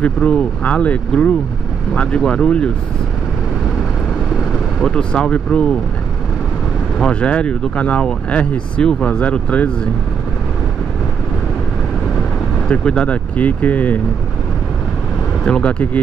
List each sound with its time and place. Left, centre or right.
0.0 s speech: centre
4.8 s speech: centre
7.0 s speech: centre
12.6 s speech: centre
15.4 s speech: centre